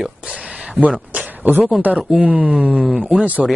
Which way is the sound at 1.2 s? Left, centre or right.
Right.